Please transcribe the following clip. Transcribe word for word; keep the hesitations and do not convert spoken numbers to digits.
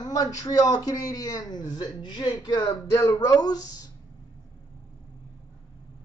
Montreal Canadiens, Jacob De La Rose.